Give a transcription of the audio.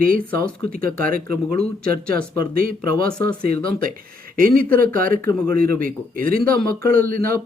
ಸಾಂಸ್ಕೃತಿಕ ಕಾರ್ಯಕ್ರಮಗಳು, ಚರ್ಚಾ ಸ್ಪರ್ಧೆ, ಪ್ರವಾಸ ಸೇರಿದಂತೆ ಇನ್ನಿತರ ಕಾರ್ಯಕ್ರಮಗಳಿರಬೇಕು. ಇದರಿಂದ ಮಕ್ಕಳಲ್ಲಿನ